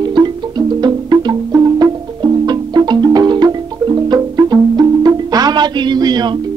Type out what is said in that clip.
Ama tin iwinyo.